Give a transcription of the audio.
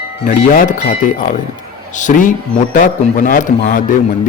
નડિયાદ ખાતે આવેલ શ્રી મોટા કુંભનાથ મહાદેવ મંદિર.